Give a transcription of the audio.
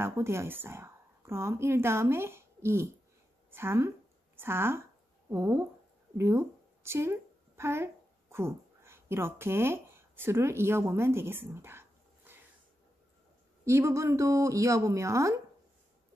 라고 되어 있어요. 그럼 1 다음에 2, 3, 4, 5, 6, 7, 8, 9 이렇게 수를 이어보면 되겠습니다. 이 부분도 이어보면